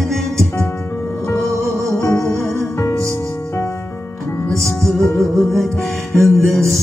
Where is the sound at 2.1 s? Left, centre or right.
Left.